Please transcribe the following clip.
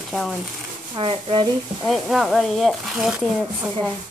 Challenge. Alright, ready? Wait, not ready yet. We have to eat it at the same time.